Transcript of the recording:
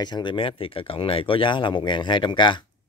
Cm thì cả cọng này có giá là 1.200k.